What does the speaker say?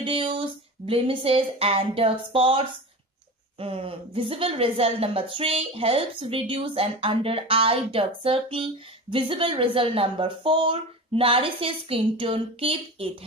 Reduce blemishes and dark spots. Visible result number 3, helps reduce an under eye dark circle. Visible result number 4, nourishes skin tone, keep it